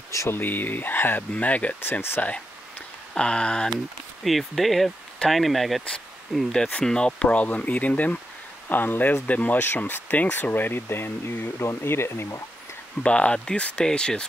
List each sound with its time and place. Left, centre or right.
0.3 s speech: left
1.3 s speech: left
1.8 s speech: left
3.2 s speech: centre
4.2 s speech: centre
6.5 s speech: centre; by 12.3 s left
13.0 s speech: centre